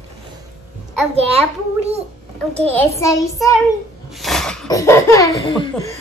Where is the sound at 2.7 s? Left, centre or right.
Centre.